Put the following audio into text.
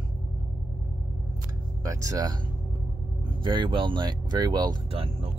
But very well done, no